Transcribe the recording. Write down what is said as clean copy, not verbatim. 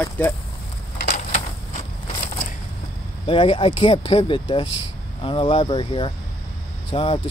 That. But I can't pivot this on a lever here, so I have to.